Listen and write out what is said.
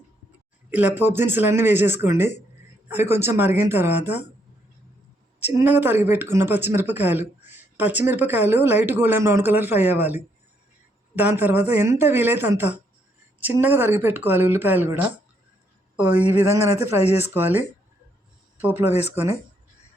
ఇలా పోపు దినుసులన్నీ వేసేసుకోండి. అవి కొంచెం మరిగిన తర్వాత చిన్నగా తరిగి పెట్టుకున్న పచ్చిమిరపకాయలు light golden brown colour fry అవ్వాలి. దాని తర్వాత ఎంత వీలైతే అంత చిన్నగా తరిగి పెట్టుకోవాలి ఉల్లిపాయలు కూడా. ఈ విధంగానైతే ఫ్రై చేసుకోవాలి పోపులో వేసుకొని.